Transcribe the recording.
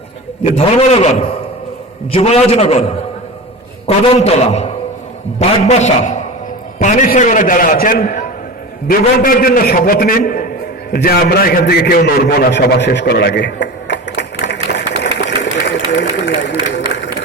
যে ধর্মনগর, যুবরাজনগর, কদমতলা, বাগবাসা, পানিসাগরে যারা আছেন, 2 ঘন্টার জন্য শপথ নিন যে আমরা এখান থেকে কেউ নড়ব না সভা শেষ করার আগে।